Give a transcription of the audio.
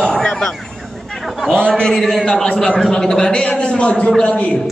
Okey, ini dengan kita sudah bersama kita pada ni. Anda semua jumpa lagi.